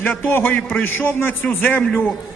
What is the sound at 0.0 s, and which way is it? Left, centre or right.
A man's voice, left.